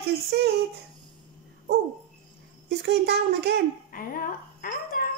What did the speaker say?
Can see it. Oh, it's going down again. I know. I'm down.